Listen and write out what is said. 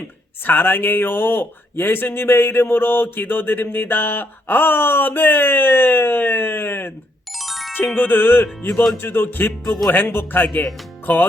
사랑해요. 예수님의 이름으로 기도드립니다. 아멘. 친구들, 이번 주도 기쁘고 행복하게.